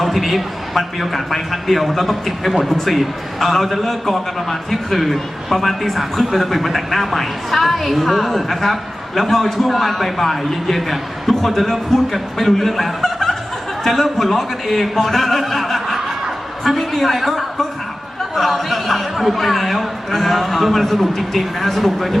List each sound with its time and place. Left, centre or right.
0.0 s a woman's voice: centre
13.0 s snicker: centre
13.8 s a woman's voice: centre